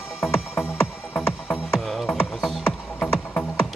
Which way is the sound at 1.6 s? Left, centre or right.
Centre.